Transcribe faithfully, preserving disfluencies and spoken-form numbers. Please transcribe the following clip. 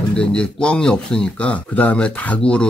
근데 이제 꿩이 없으니까 그 다음에 닭으로.